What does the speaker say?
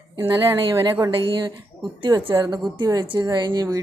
ഇന്നലെയാണെങ്കിൽ ഇവനെ കൊണ്ടെങ്കിൽ കുത്തി വെച്ചായിരുന്നു. കുത്തി വെച്ച് കഴിഞ്ഞ്.